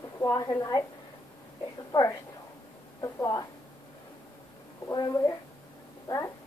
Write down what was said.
The floss and the hype. Okay, so first, the floss. Put one over here, that.